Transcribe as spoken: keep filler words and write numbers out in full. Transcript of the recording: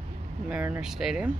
Mariner Stadium.